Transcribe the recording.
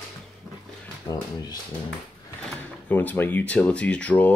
Let me just go into my utilities drawer.